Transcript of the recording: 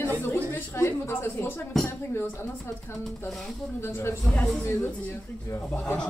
Noch eine Rundmail schreiben und das als Vorschlag mit reinbringen, wer was anderes hat, kann dann antworten und dann schreibe ich noch eine Rundmail irgendwie. Aber